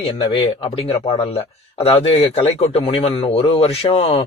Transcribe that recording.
என்னவே அப்படிங்கிற பாடல்ல. அதாவது கலைக்கோட்டு முனிவன் ஒரு வருஷம்